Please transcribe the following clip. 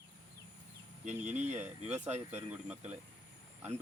என் இனிய விவசாய பெருங்குடி மக்களே, அன்பு.